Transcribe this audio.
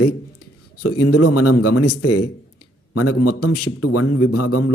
So ఇందులో మనం గమనిస్తే మనకు మొత్తం షిఫ్ట్ 1 విభాగంలో.